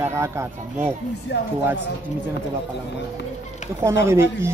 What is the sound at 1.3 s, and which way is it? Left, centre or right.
Speech, left.